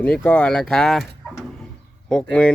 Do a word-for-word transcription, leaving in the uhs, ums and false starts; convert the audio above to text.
นี้ก็ราคา หกหมื่น